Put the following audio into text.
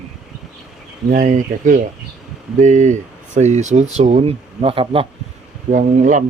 ใหญ่ก็คือ D400 เนาะครับเนาะเครื่องลำ